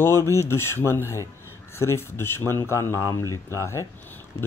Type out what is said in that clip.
जो भी दुश्मन है, सिर्फ दुश्मन का नाम लिखना है।